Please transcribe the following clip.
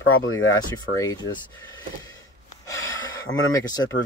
Probably last you for ages. I'm gonna make a separate